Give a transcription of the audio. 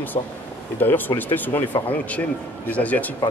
Ça. Et d'ailleurs, sur les stèles, souvent les pharaons, ils tiennent, les Asiatiques par